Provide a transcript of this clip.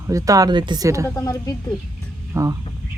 ওই যে তার দেখতেছি এটা। ওটা তোমার বিদ্যুৎ। হ্যাঁ।